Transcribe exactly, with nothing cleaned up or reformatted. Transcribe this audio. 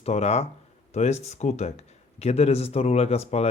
To jest skutek. Kiedy rezystor ulega spaleniu?